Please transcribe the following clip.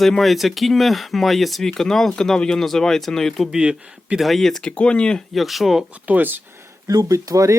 Займається кіньми, має свій канал. Канал його називається на Ютубі "Підгаєцькі коні". Якщо хтось любить тварин,